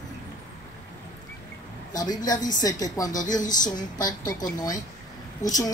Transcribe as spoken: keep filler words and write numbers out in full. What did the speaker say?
La Biblia dice que cuando Dios hizo un pacto con Noé, puso un